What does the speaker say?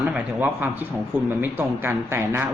นั่นหมายถึงว่าความคิดของคุณมันไม่ตรงกันแต่ณ